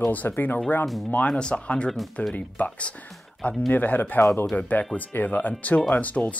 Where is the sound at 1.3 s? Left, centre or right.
Centre.